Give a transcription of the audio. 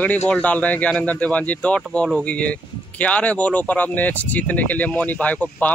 तगड़ी बॉल डाल रहे हैं ज्ञानेंद्र देवान जी, डॉट बॉल होगी ये। 11 बॉलों पर अब मैच जीतने के लिए मोनी भाई को।